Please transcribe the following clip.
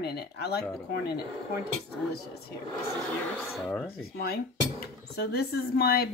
In it. I like the corn in it. The corn tastes delicious. Here, this is yours. All right. This is mine. So this is my